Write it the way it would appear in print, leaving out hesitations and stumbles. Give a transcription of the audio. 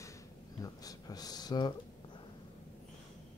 Non, c'est pas ça.